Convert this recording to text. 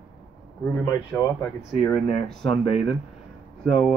Ruby might show up. I could see her in there sunbathing. So,